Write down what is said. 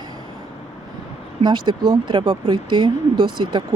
Наш диплом треба пройти досить таку.